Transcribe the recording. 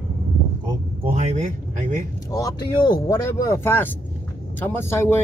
Go highway, highway. Oh, up to you. Whatever, fast. How much highway?